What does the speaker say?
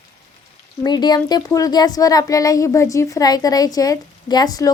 Medium ते फुल गॅसवर आपल्याला ही भजी फ्राय करायची आहेत. Gas slow.